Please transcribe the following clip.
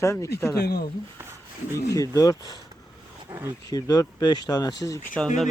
Sen iki tane. Tane aldım. 2, 4, 2, 4, 5 tane siz, 2 tane de.